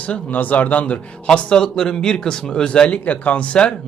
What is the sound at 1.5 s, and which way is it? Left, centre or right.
Speech, left.